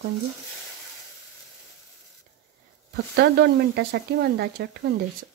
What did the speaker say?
देऊ. फक्त 2 मिनिटासाठी मंद आचेवर ठेवून द्यायचं.